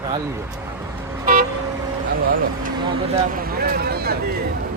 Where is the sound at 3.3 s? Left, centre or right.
Right.